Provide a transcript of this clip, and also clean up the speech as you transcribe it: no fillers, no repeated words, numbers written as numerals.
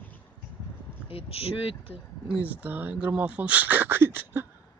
Это что это? Не знаю, граммофон что какой-то.